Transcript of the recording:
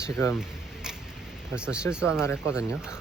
지금 벌써 실수 하나를 했거든요.